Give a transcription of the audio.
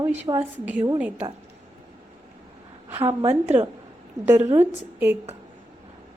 विश्वास घेऊन येतात. हा मंत्र दररोज एक.